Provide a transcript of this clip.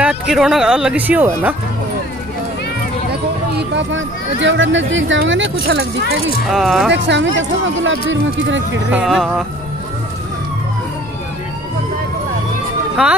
रात की रौनक अलग सी हो ना। देखो ये बाबा जब नजदीक जाऊंगा ना कुछ अलग दिखेगी। देख सामने देखो गुलाब में कितने खिल रहे हैं ना। हाँ।